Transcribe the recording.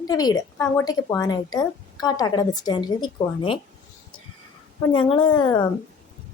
എന്റെ വീട്. അപ്പം അങ്ങോട്ടേക്ക് പോകാനായിട്ട് കാട്ടാക്കട ബസ് സ്റ്റാൻഡിൽ നിൽക്കുവാണേ. അപ്പം ഞങ്ങൾ.